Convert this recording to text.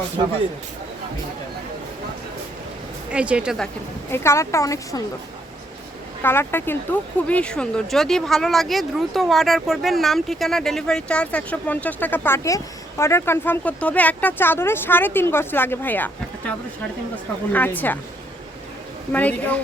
এই যে এটা দেখেন, এই কালারটা অনেক সুন্দর, কালারটা কিন্তু খুবই সুন্দর। যদি ভালো লাগে দ্রুত অর্ডার করবেন। নাম, ঠিকানা, ডেলিভারি চার্জ 150 টাকা পাঠিয়ে অর্ডার কনফার্ম করতে হবে। একটা চাদরে 3.5 গজ লাগে ভাইয়া। একটা চাদরে 3.5 গজ কাপড়। আচ্ছা, মানে।